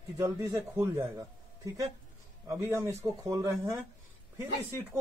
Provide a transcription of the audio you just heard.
कि जल्दी से खुल जाएगा। ठीक है, अभी हम इसको खोल रहे हैं, फिर इस सीट को।